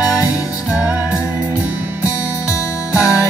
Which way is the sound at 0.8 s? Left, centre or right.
Centre.